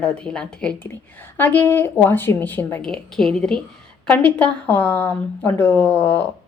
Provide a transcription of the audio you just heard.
ಇಲ್ಲ ಅಂತ ಹೇಳ್ತೀನಿ. ಹಾಗೇ ವಾಷಿಂಗ್ ಮಿಷಿನ್ ಬಗ್ಗೆ ಕೇಳಿದ್ರಿ. ಖಂಡಿತ ಒಂದು.